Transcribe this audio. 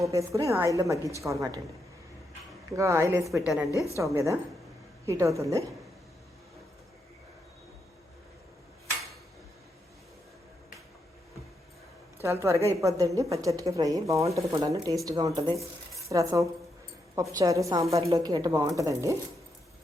పోపు వేసుకుని ఆయిల్లో మగ్గించుకోవాలన్నమాట అండి. ఇంకా ఆయిల్ వేసి పెట్టానండి స్టవ్ మీద, హీట్ అవుతుంది. చాలా త్వరగా అయిపోద్దండి పచ్చటికాయ ఫ్రై, బాగుంటుంది కూడా, టేస్ట్గా ఉంటుంది. రసం, పప్పుచారు, సాంబార్లోకి అంటే బాగుంటుందండి.